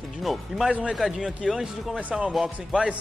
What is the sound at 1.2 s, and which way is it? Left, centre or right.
Speech, centre.